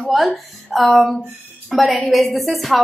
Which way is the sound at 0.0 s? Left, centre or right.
Centre.